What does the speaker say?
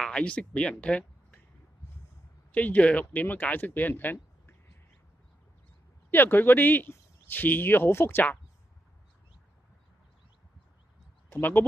解釋俾人聽？即係藥點樣解釋俾人聽？因為佢嗰啲詞語好複雜，同埋嗰。